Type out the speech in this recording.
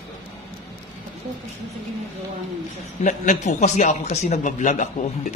Focus mo sa ginagawa mo. Nag-focus nga ako kasi nagba-vlog ako.